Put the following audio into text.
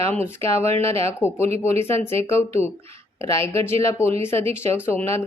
मुसक्या आवळणाऱ्या खोपोली पोलिसांचे कौतुक. रायगड जिल्हा पोलीस अधीक्षक सोमनाथ.